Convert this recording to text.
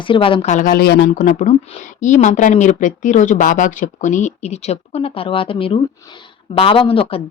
ఆశీర్వాదం కలగాలి అని అనుకున్నప్పుడు ఈ మంత్రాన్ని మీరు ప్రతిరోజు బాబాకు చెప్పుకొని, ఇది చెప్పుకున్న తర్వాత మీరు బాబా ముందు ఒక